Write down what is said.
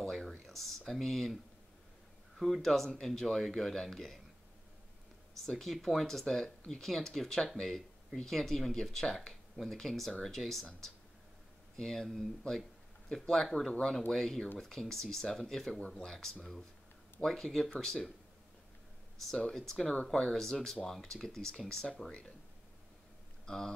Hilarious. I mean, who doesn't enjoy a good endgame? So the key point is that you can't give checkmate, or you can't even give check when the kings are adjacent. And, like, if black were to run away here with king c7, if it were black's move, white could give pursuit. So it's going to require a zugzwang to get these kings separated.